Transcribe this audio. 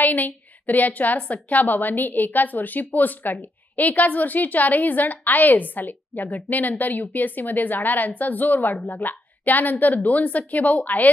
काही नाही, तर या चार सख्ख्या भावांनी एकाच वर्षी पोस्ट काढली. एकाच वर्षी चारही जण IAS झाले. या घटनेनंतर UPSC मध्ये जाणाऱ्यांचा जोर वाढू लागला. त्यानंतर दोन सख्खे भाऊ IAS.